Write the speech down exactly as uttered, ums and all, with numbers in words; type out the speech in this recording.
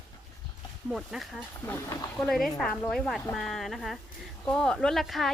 หมดนะคะ หมดก็เลยได้ สามร้อย วัตต์มานะคะ ก็ลดราคา